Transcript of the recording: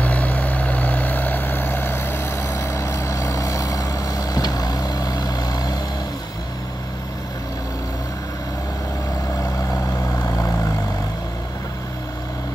(no speech)